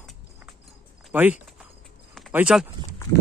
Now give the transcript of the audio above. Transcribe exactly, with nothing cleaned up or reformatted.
भाई भाई चल।